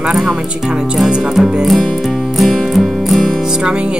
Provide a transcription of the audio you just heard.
No matter how much you kind of jazz it up a bit, strumming.